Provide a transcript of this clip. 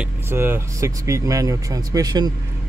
It's a 6-speed manual transmission.